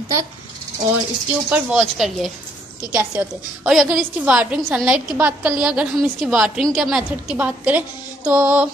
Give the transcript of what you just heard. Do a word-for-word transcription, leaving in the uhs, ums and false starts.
तक और इसके ऊपर वॉच करिए कि कैसे होते हैं। और अगर इसकी वाटरिंग सनलाइट की बात कर लिया, अगर हम इसकी वाटरिंग के मेथड की बात करें तो।